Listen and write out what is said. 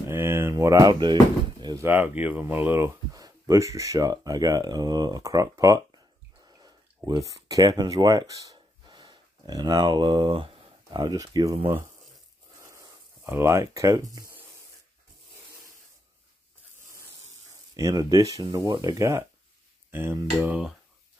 And what I'll do is I'll give them a little booster shot. I got a crock pot with capping's wax, and I'll just give them a light coating in addition to what they got, and.